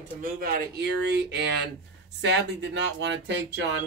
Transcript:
To move out of Erie, and sadly did not want to take John.